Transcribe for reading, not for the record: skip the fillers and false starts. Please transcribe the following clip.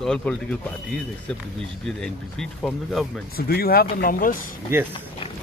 All political parties except the BJP and the NPP to form the government. So do you have the numbers? Yes.